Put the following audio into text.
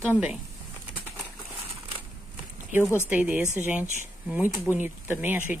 Também. Eu gostei desse, gente. Muito bonito também, achei.